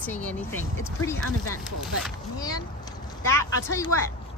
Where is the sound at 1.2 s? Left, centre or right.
Left.